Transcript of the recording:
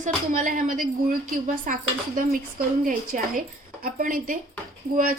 Sir तुम्हाला ह्यामध्ये गूळ किंवा साखरसुद्धा मिक्स करून घ्यायची आहे. आपण इथे गुळाची.